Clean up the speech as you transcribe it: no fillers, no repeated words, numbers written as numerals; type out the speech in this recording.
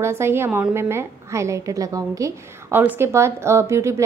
सा ही अमाउंट में मैं हाइलाइटर लगाऊंगी। और उसके बाद ब्यूटी।